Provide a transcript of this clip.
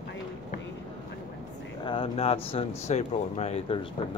Biweekly on Wednesday? Not since April or May. There's been